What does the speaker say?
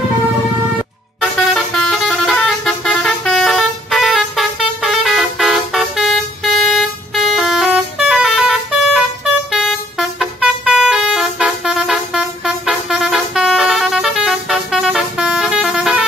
(no speech)